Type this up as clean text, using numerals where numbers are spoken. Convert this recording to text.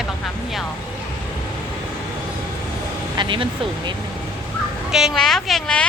บังคับเหี่ยว อันนี้มันสูงนิดนึง เก่งแล้วเก่งแล้ว